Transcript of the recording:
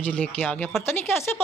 मुझे लेके आ गया, पता नहीं कैसे।